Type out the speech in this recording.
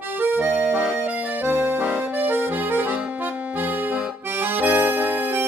(no speech)